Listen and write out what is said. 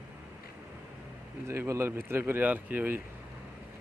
যেগুলোর ভিতরে করে আর কি ওই।